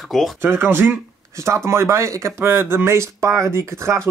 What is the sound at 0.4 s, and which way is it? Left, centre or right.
Speech, right.